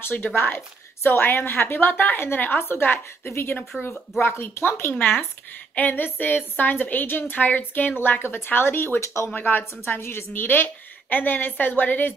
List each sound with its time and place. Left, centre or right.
0.1 s a woman's voice: left
4.9 s a woman's voice: left
9.3 s a woman's voice: left